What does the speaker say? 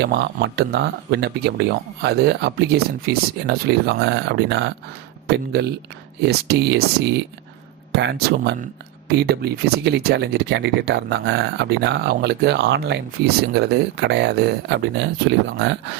மட்டும்தான் விண்ணப்பிக்க முடியும். அது அப்ளிகேஷன் ஃபீஸ் என்ன சொல்லியிருக்காங்க அப்படின்னா, பெண்கள், ST, SC, trans women, PW, physically challenge கேண்டிடேட்டாக இருந்தாங்க அப்படின்னா அவங்களுக்கு ஆன்லைன் ஃபீஸுங்கிறது கிடையாது அப்படின்னு சொல்லியிருக்காங்க.